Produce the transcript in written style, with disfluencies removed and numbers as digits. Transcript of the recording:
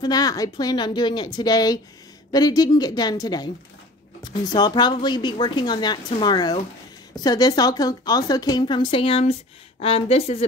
For that. I planned on doing it today, but it didn't get done today. And so I'll probably be working on that tomorrow. So this also came from Sam's. This is a